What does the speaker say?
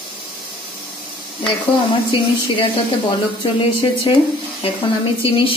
দেখো আমার চিনির শিরাটাতে বলক চলে এসেছে। এখন আমি চিনির